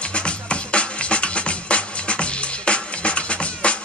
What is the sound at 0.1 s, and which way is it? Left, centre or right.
Music, left.